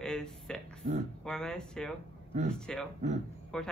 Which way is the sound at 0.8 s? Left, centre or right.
Right.